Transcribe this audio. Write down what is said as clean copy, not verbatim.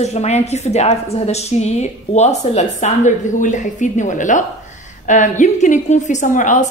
لمعين، كيف بدي اعرف إذا هذا الشيء واصل لل standard اللي هو اللي حيفيدني ولا لا؟ يمكن يكون في somewhere else.